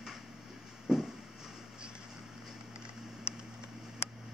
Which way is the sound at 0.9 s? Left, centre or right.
Centre.